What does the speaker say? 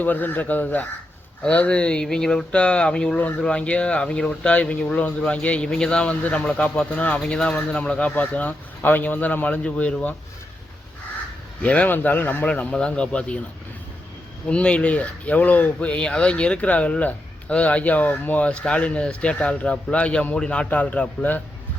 வருதுன்ற கதை தான். அதாவது இவங்கள விட்டால் அவங்க உள்ளே வந்துடுவாங்க, அவங்கள விட்டால் இவங்க உள்ளே வந்துடுவாங்க. இவங்க தான் வந்து நம்மளை காப்பாற்றணும், அவங்க தான் வந்து நம்மளை காப்பாற்றணும், அவங்க வந்து நம்ம அழிஞ்சு போயிடுவோம். எவன் வந்தாலும் நம்மளை நம்ம தான் காப்பாற்றிக்கணும். உண்மையிலேயே எவ்வளோ அதாவது இங்கே இருக்கிறாங்கல்ல, அதாவது ஐயா ஸ்டாலின் ஸ்டேட் ஆள்றாப்புல, ஐயா மோடி நாட்டை ஆள்றாப்புல.